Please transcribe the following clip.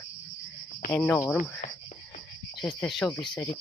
Enorm. Și este și o biserică.